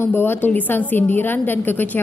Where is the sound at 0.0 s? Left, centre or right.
Left.